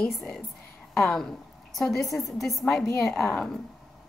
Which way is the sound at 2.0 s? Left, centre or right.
Left.